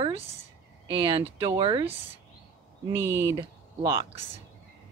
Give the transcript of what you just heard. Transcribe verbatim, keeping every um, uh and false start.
And doors need locks.